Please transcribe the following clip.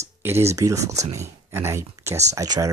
It is beautiful to me, and I guess I try to